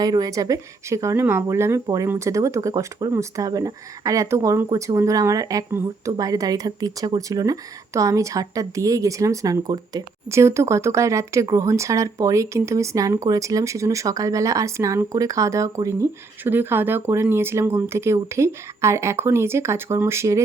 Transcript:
রয়ে যাবে, সে কারণে মা বললো আমি পরে মুছে দেবো, তোকে কষ্ট করে মুছতে হবে না। আর এত গরম করছে বন্ধুরা, আমার আর এক মুহূর্ত বাইরে দাঁড়িয়ে থাকতে ইচ্ছা করছিল না, তো আমি ঝাড়টা দিয়েই গেছিলাম স্নান করতে। যেহেতু গতকাল রাত্রে গ্রহণ ছাড়ার পরেই কিন্তু আমি স্নান করেছিলাম, সেজন্য সকালবেলা আর স্নান করে খাওয়া দাওয়া করিনি, শুধুই খাওয়া দাওয়া করে নিয়েছিলাম ঘুম থেকে উঠেই। আর এখন এই যে কাজকর্ম সেরে।